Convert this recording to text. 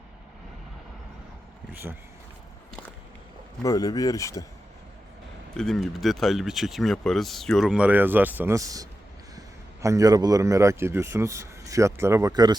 Güzel. Böyle bir yer işte. Dediğim gibi detaylı bir çekim yaparız. Yorumlara yazarsanız hangi arabaları merak ediyorsunuz, fiyatlara bakarız.